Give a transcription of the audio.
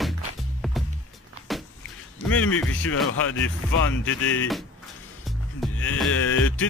Many people had fun today.